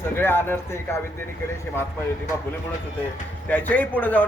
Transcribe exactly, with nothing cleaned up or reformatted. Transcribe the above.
सगळे अनर्थ एका अविद्येने केले, हे महात्मा ज्योतिबा फुले म्हणत होते. त्याच्याही पुढे जाऊन.